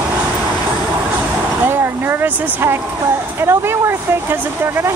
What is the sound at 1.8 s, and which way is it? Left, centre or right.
Speech, right.